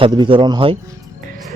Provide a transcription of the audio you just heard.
বিতরণ হয়।